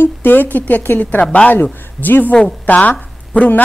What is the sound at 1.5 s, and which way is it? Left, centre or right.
Speech, left.